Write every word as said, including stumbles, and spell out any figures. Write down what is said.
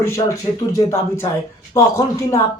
বরিশাল সেতুর যে দাবি চায়, তখন কিনা।